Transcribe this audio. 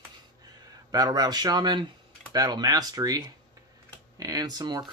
Battleraddle Shaman, Battle Mastery, and some more